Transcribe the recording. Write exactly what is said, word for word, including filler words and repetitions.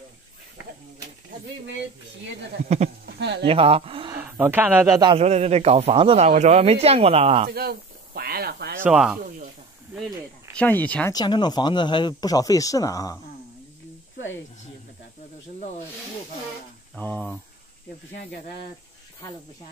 他准备劈着他。你好，我看着这大叔在这里搞房子呢，我说没见过呢啊。这个坏了，坏了，是吧？修修它，累累它。像以前建这种房子还不少费事呢啊。嗯，这也记不得，这都是老土房了。哦。也不想叫他，他了不想。